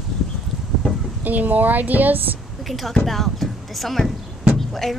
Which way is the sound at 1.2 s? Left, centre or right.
Right.